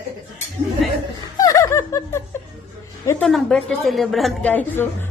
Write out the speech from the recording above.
Ito ng birthday celebrant, guys. So,